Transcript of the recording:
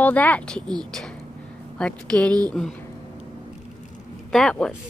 All that to eat. Let's get eating. That was